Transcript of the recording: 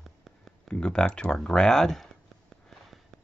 We can go back to our grad.